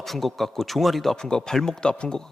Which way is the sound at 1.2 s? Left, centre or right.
Centre.